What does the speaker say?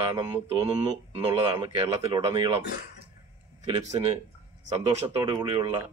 ആണെന്ന് തോന്നുന്നു എന്നുള്ളതാണ് കേരളത്തിലുടനീളം ഫിലിപ്സിന് സന്തോഷത്തോടു കൂടിയുള്ള.